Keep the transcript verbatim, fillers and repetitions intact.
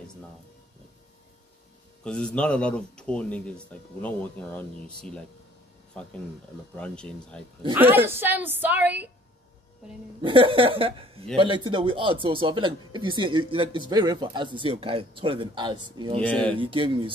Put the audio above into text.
Now. Because there's not a lot of tall niggas. Like, we're not walking around and you see like fucking LeBron James high person. I am sorry. But anyway. Yeah. But like today we are tall, so I feel like if you see it, like it's very rare for us to see a guy taller than us. You know what I'm Yeah. saying? You get me?